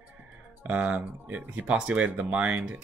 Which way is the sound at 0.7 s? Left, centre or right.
Right.